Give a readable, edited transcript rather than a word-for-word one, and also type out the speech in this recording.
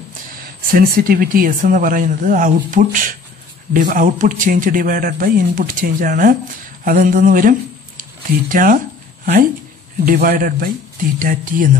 Sensitivity S എന്ന് പറയുന്നത് output change divided by input change ആണ്. അതെന്തെന്ന് വരും? Theta I divided by theta T എന്ന്.